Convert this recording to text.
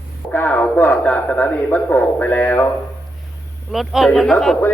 9เมื่อออกจากสถานีบ้านโป่งไปแล้ว รถออกแล้วนะครับ จะหยุดรับส่งผู้